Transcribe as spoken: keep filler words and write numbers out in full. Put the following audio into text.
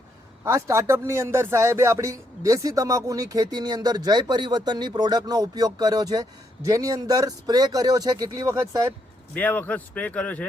આ સ્ટાર્ટઅપની અંદર સાહેબે આપણી દેશી તમાકુની ખેતીની અંદર જય પરિવર્તનની પ્રોડક્ટનો ઉપયોગ કર્યો છે, જેની અંદર સ્પ્રે કર્યો છે. કેટલી વખત સાહેબ? બે વખત સ્પ્રે કર્યો છે.